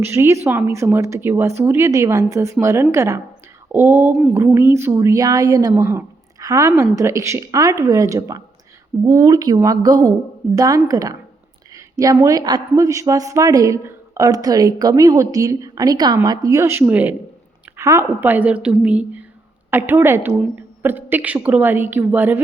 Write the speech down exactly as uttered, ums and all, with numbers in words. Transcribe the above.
श्री स्वामी समर्थ किंवा सूर्यदेवांचं स्मरण करा. ओम घृणी सूर्याय नमः हा मंत्र एकशे आठ वेळा जपा. गूळ किंवा गहू दान करा. यामुळे आत्मविश्वास वाढेल, अडथळे कमी होतील आणि कामात यश मिळेल. हा उपाय जर तुम्ही आठवड्यातून प्रत्येक शुक्रवारी किंवा रवि.